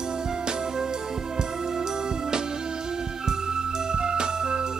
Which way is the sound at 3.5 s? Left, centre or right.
Centre.